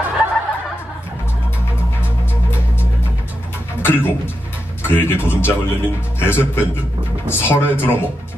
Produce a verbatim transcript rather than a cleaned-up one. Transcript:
그리고 그에게 도전장을 내민 대세 밴드 설의 드러머.